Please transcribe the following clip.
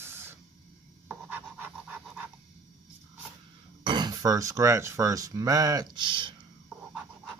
First scratch, first match.